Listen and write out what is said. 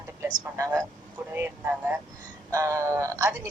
Plus பண்ணாங்க, கூடவே இருந்தாங்க. அது.